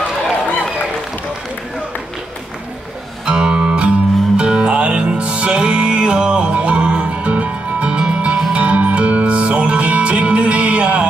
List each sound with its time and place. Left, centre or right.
3.3 s music: right
8.5 s music: right